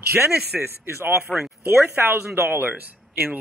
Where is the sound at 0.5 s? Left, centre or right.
Centre.